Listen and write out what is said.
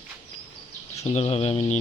সুন্দরভাবে আমি নিয়ে।